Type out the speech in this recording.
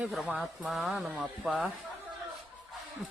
ಪರಮಾತ್ಮ ನಮ್ಮಪ್ಪ.